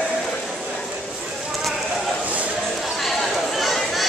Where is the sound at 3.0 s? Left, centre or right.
Centre.